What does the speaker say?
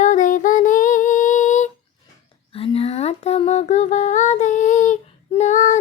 ದೇವನೇ, ಅನಾಥ ಮಗುವಾದೆ. ನಾನು.